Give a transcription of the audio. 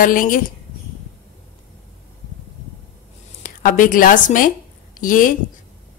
कर लेंगे। अब एक गिलास में ये।